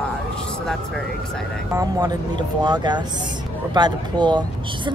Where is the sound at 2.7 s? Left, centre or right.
Centre.